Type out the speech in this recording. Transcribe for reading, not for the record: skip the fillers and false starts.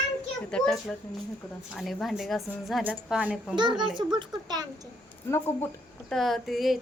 तिथं टाकलं तुम्ही इकडं. आणि भांडे घासून झाल्यात, पाणी पण भरलंय. दुर्गाची बूट कुठे आणते? नको बूट कुठं ते.